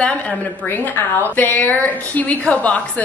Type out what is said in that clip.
And I'm gonna bring out their KiwiCo boxes.